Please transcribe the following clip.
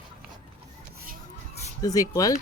Is equal.